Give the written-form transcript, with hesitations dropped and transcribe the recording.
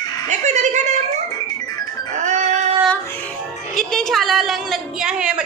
मेरे को इधर दिखा तेरा मुंह। कितने छाला रंग लग गया है।